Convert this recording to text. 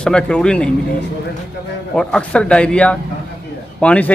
समय क्लोरीन नहीं मिली है और अक्सर डायरिया पानी से।